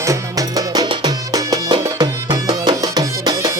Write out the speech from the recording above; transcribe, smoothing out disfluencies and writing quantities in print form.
गाऱ्हाणा मानला जातो. नवस पूर्ण झाल्यानंतर तो नवस.